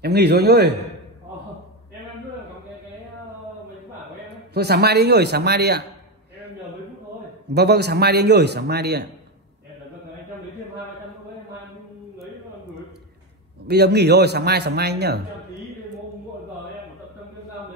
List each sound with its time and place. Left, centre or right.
0.0 s speech: right
4.3 s speech: right
7.5 s speech: right
13.7 s speech: right